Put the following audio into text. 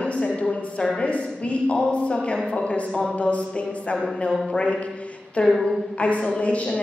And doing service, we also can focus on those things that we know break through isolation.